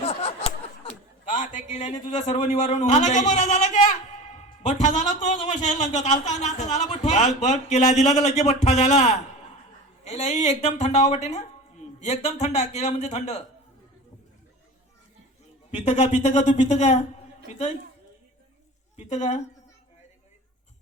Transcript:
का त्या केल्याने तुझं सर्व निवारण होऊन झाला का? जाईल. बरा झाला का? बठ्ठा झाला तो जवळ शाहीर लंगत आलता आणि आता झाला बठ्ठा. बघ बघ, केला दिला तर लगे बठ्ठा झाला. केलाही एकदम थंड हवा वाटे ना, एकदम थंडा केला म्हणजे थंड. पित का, पित का तू, पित का, पित पित का?